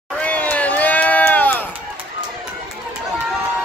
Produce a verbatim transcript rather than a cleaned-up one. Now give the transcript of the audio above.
Yeah!